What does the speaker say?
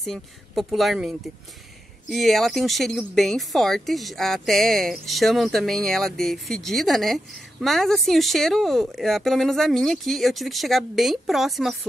Assim, popularmente. E ela tem um cheirinho bem forte, até chamam também ela de fedida, né? Mas assim, o cheiro, pelo menos a minha aqui, eu tive que chegar bem próxima à flor.